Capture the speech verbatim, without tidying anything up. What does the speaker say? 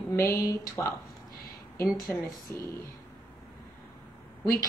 May twelfth, intimacy. We